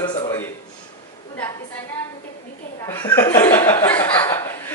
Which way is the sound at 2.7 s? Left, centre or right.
Centre.